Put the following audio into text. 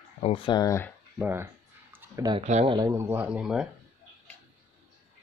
អង្សាបាទក្តៅខ្លាំងឥឡូវខ្ញុំវាស់នេះមើល។